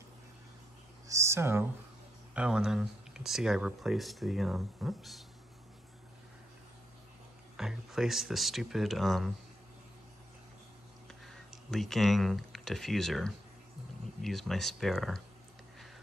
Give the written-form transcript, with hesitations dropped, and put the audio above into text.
So, oh, and then you can see I replaced the, oops. I replaced the stupid leaking diffuser. Used my spare.